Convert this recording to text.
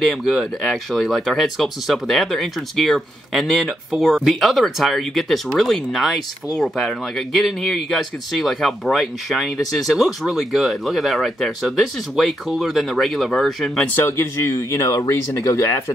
damn good, actually. Like, their head sculpts and stuff, but they have their entrance gear, and then for the other attire, you get this really nice floral pattern. Like, I get in here, you guys can see, like, how bright and shiny this is. It looks really good. Look at that right there. So this is way cooler than the regular version, and so it gives you, you know, a reason to go after